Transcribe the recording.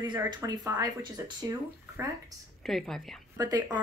These are 25, which is a 2, correct? 25, yeah. But they are